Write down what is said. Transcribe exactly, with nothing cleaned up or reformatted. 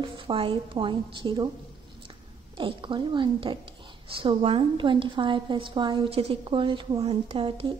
five point zero equal one thirty. So one twenty-five plus five, which is equal to one thirty.